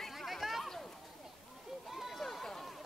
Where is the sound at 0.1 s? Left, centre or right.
Centre.